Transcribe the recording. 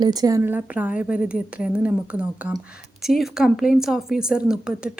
ചെയ്യാനുള്ള പ്രായപരിധി എത്രയെന്ന് നമുക്ക് നോക്കാം. Chief compliance officer 38.